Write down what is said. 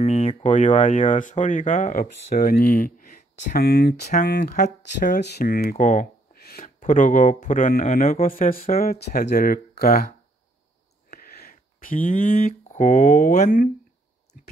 고요하여 소리가 없으니 창창하처 심고 푸르고 푸른 어느 곳에서 찾을까. 비고원.